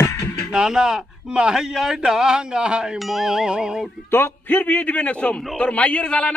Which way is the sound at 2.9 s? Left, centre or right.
Centre.